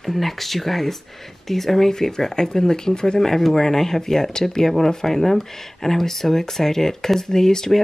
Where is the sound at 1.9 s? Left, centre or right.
Centre.